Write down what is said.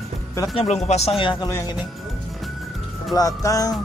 Peleknya belum kupasang ya kalau yang ini. Ke belakang.